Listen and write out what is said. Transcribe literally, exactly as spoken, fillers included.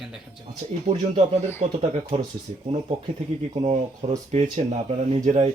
দেখার জন্য। আচ্ছা, এই পর্যন্ত আপনাদের কত টাকা খরচ হয়েছে? কোনো পক্ষে থেকে কি কোনো খরচ পেয়েছেন, না আপনারা নিজেরাই?